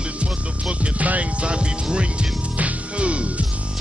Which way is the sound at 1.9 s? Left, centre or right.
Right.